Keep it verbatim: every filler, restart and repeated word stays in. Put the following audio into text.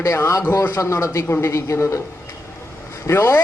ആഘോഷം നടത്തിക്കൊണ്ടിരിക്കുന്നത്. രോ.